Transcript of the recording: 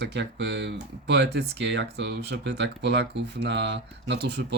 Tak jakby poetyckie, jak to, żeby tak Polaków na tuszy.